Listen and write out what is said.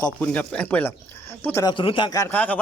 ขอบคุณครับไอ้เปื่อยล่ะผู้สนับสนุนทางการค้าครับ